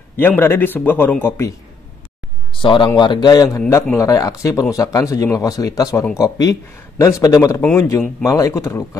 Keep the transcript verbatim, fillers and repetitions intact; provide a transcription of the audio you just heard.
yang berada di sebuah warung kopi. Seorang warga yang hendak melerai aksi perusakan sejumlah fasilitas warung kopi dan sepeda motor pengunjung malah ikut terluka.